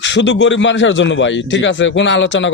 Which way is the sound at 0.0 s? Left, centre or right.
Left.